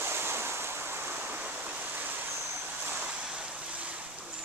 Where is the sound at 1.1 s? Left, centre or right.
Right.